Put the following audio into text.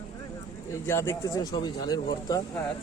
এই যা দেখতেছেন সবই ঝালের ভর্তা।